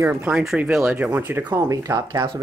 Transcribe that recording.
Here in Pine Tree Village, I want you to call me Top Castle.